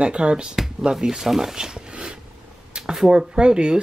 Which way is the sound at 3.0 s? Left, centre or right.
Right.